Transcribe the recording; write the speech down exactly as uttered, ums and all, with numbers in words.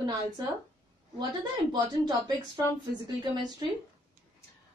Kunal sir, what are the important topics from physical chemistry?